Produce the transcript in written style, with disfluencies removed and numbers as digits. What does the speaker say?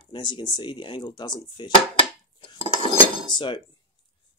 And as you can see, the angle doesn't fit. So